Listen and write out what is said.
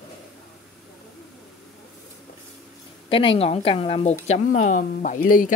Cái này ngọn cần là 1.7 ly các.